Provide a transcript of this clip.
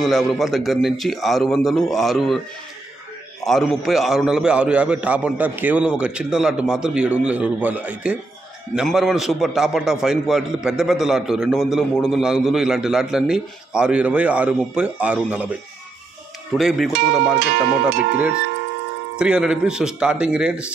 50 రూపాయల దగ్గర నుంచి 600, 630, 640, 650 top and top. కేవలం ఒక చిన్న లాట్ మాత్రం 720 రూపాయలు. అయితే number one super top and top fine క్వాలిటీలు పెద్ద పెద్ద లాట్లు 200, 300, 400 ఇలాంటి లాట్లన్నీ 620, 630, 640. Today B Kothakota market tomato big rates 300 rupees starting rate.